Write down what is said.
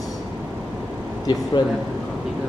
Different.